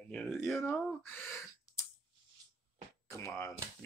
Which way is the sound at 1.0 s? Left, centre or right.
Left.